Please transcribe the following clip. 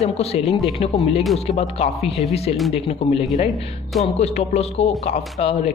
हमको सेलिंग देखने को मिलेगी, उसके बाद काफ़ी हेवी सेलिंग देखने को मिलेगी, राइट। तो हमको स्टॉप लॉस को